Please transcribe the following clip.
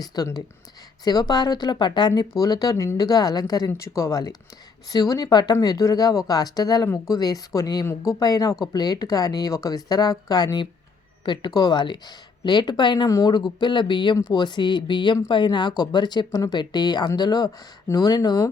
ఇస్తుంది. శివపార్వతుల పటాన్ని పూలతో నిండుగా అలంకరించుకోవాలి. శివుని పటం ఎదురుగా ఒక అష్టదళ ముగ్గు వేసుకొని ముగ్గు పైన ఒక ప్లేటు కానీ ఒక విస్తరాకు కానీ పెట్టుకోవాలి. ప్లేటు పైన 3 గుప్పిళ్ళ బియ్యం పోసి బియ్యం పైన కొబ్బరి చిప్పను పెట్టి అందులో నూనెను.